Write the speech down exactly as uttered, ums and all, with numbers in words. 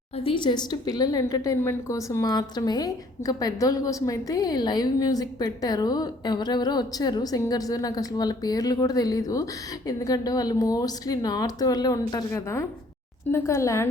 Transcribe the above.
అది జస్ట్ పిల్లల ఎంటర్టైన్మెంట్ కోసం మాత్రమే. ఇంకా పెద్దోళ్ళ కోసం అయితే లైవ్ మ్యూజిక్ పెట్టారు. ఎవరెవరో వచ్చారు సింగర్స్, నాకు అసలు వాళ్ళ పేర్లు కూడా తెలీదు, ఎందుకంటే వాళ్ళు మోస్ట్లీ నార్త్ వాళ్ళే ఉంటారు కదా. నాకు ఆ ల్యాండ్.